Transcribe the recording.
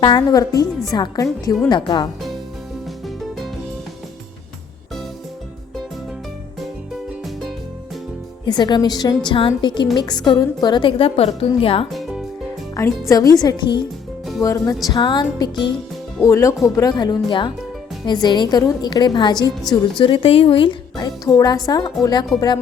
पॅनवरती झाकण ठेवू नका. हे सगळं मिश्रण छानपैकी मिक्स करून परत एकदा परतून घ्या आणि चवीसाठी वरनं छानपैकी ओलं खोबरं घालून घ्या, म्हणजे जेणेकरून इकडे भाजी चुरचुरीतही होईल आणि थोडासा ओल्या खोबऱ्यामुळे.